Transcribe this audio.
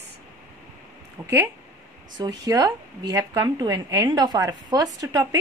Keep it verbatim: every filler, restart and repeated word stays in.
Okay, so here we have come to an end of our first topic.